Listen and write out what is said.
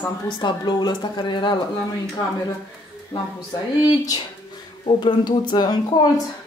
Am pus tabloul ăsta care era la noi în cameră, l-am pus aici, o plântuță în colț.